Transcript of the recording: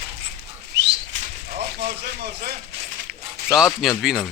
O, może, może. Ostatni odwinął.